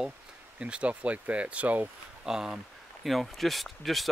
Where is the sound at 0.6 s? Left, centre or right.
Right.